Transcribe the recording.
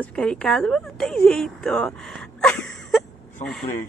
Ficar em casa, mas não tem jeito, ó. São três.